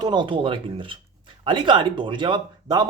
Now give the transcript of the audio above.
16 olarak bilinir. Ali Galip doğru cevap. Damat.